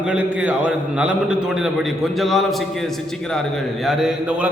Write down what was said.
தங்களுக்கு அவர் நலமென்று தோன்றினபடி கொஞ்ச காலம் சிட்சிக்கிறார்கள். யாரு? இந்த உலக.